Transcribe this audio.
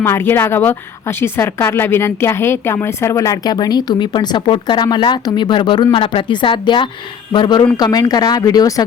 मार्गी लागावं अशी सरकारला विनंती आहे. त्यामुळे सर्व लाडक्या बहिणी, तुम्ही पण सपोर्ट करा मला. तुम्ही भरभरून मला प्रतिसाद द्या, भरभरून कमेंट करा, व्हिडिओ.